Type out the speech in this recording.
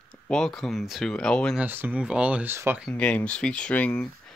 Welcome to Elwin Has to Move All His Fucking Games, featuring